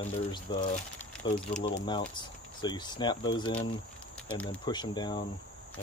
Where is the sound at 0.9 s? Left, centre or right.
Centre.